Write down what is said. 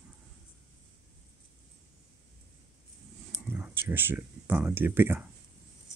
啊，这个是绑了叠被啊。